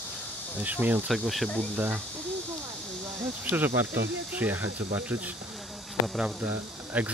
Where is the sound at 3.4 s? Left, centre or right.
Right.